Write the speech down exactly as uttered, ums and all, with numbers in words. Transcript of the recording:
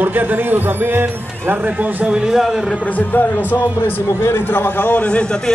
Porque ha tenido también la responsabilidad de representar a los hombres y mujeres trabajadores de esta tierra.